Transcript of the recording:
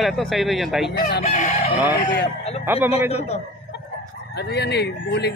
Ito, sa'yo rin yan, tay. Kasama kami. Ah, pamangkin ito. Ano yan eh, buling.